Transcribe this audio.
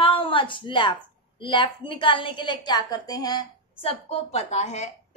How much left? Left निकालने के लिए क्या करते हैं सबको पता है।